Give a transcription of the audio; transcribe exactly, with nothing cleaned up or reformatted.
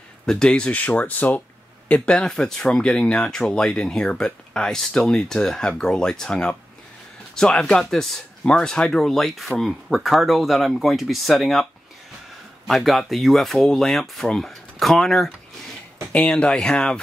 The days are short, so it benefits from getting natural light in here, but I still need to have grow lights hung up. So I've got this Mars Hydro light from Ricardo that I'm going to be setting up. I've got the U F O lamp from Connor, and I have